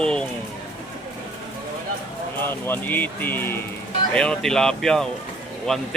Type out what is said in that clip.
Ayan, 180. Ayan, oh, tilapia, 110.